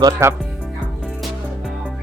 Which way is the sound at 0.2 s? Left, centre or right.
Right.